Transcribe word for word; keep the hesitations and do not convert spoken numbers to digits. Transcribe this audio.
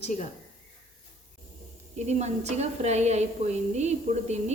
మంచిగా ఇది మంచిగా ఫ్రై అయిపోయింది. ఇప్పుడు దీన్ని.